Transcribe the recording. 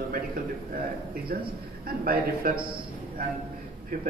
Medical reasons and by reflux and few.